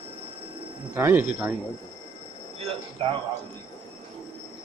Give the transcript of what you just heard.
Taanyi shi taanyi.